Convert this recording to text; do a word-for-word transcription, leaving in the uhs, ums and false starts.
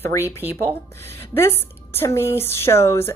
Three people. This to me shows